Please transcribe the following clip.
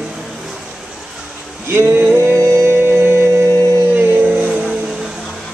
Yeah.